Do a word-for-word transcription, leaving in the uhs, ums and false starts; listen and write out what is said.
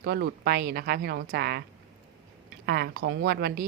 ก็หลุดไปนะคะพี่น้องจ๋า อ่าของงวดวันที่